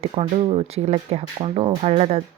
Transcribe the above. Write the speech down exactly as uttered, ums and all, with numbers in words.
ಎತ್ತಿಕೊಂಡು ಚೀಲಕ್ಕೆ ಹಾಕ್ಕೊಂಡು ಹಳ್ಳದ.